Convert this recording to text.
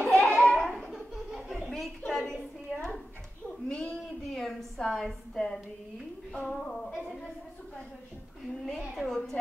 Here. Big teddy's here. Medium sized teddy. Oh. Ezek lesznek a szuperhősök. Little.